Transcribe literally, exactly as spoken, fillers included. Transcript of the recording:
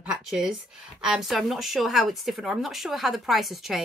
Patches. Um, so I'm not sure how it's different, or I'm not sure how the price has changed.